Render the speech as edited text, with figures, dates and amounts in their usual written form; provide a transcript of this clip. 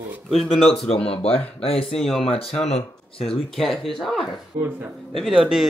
What you been up to though, my boy? I ain't seen you on my channel since we catfish. All right. That video did.